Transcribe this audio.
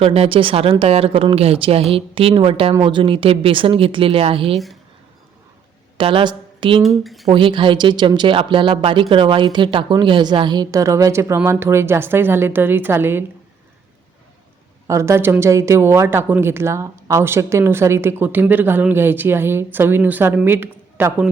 करण्याचे सारण तयार करून घ्यायचे आहे. 3 वट्या मोजून इथे बेसन घेतलेले आहे. त्याला 3 पोहे खायचे चमचे आपल्याला बारीक रवा इथे टाकून घ्यायचा आहे. तर रव्याचे प्रमाण थोडे जास्तही झाले तरी चालेल. अर्धा चमचा इथे ओवा टाकून घेतला. आवश्यकतेनुसार इथे कोथिंबीर घालून घ्यायची आहे. चवीनुसार मीठ टाकून.